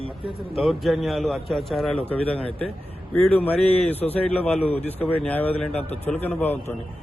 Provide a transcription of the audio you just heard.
దౌర్జన్యాలు, అత్యాచారాలు ఒక విధంగా అయితే, వీడు మరీ సొసైటీలో వాళ్ళు తీసుకుపోయే న్యాయవాదులు అంటే అంత చులకన భావంతో.